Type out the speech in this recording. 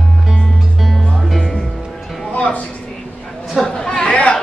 Yeah.